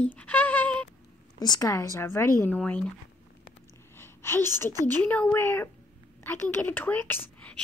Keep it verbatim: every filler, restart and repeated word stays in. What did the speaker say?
This guy is already annoying. Hey, Sticky, do you know where I can get a Twix?